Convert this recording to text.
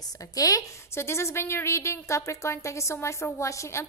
Okay? So this has been your reading, Capricorn. Thank you so much for watching, and